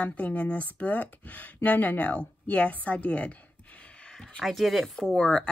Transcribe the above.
Something in this book. No, no, no. Yes, I did. I did it for